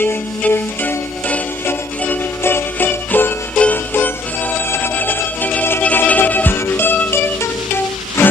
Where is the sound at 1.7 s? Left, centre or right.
Left.